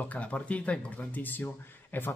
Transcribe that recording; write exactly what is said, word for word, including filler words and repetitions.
La partita, importantissimo, è fatto.